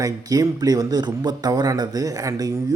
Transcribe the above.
Game play வந்து ரொம்ப தவறானது. அண்டு.